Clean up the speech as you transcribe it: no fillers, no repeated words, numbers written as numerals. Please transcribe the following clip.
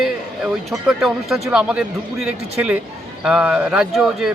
ওই ছোট্ট একটা অনুষ্ঠান ছিল, আমাদের ধূপগুড়ির একটি ছেলে রাজ্য যে